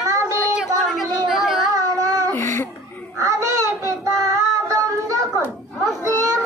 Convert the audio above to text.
নবী কামলিওয়ালা। আদি পিতা আদম যখন মুসলিম।